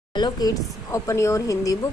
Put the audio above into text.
Hello kids, open your Hindi book.